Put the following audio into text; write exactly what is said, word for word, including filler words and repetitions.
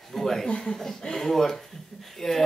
Бывает. Вот.